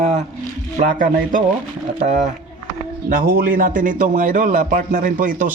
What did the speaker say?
Plaka na ito, oh. At nahuli natin ito, mga idol. Part na rin po ito.